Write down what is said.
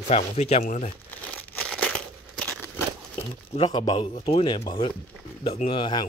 Phòng ở phía trong nữa này, rất là bự, túi này bự, đựng hàng.